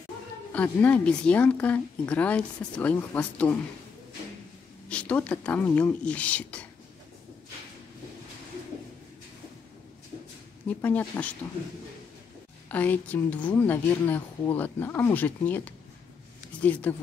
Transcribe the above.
Одна обезьянка играет со своим хвостом. Что-то там в нем ищет. Непонятно что. А этим двум, наверное, холодно. А может, нет. Здесь довольно.